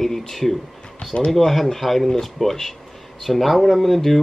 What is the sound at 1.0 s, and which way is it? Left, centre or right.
Speech, centre.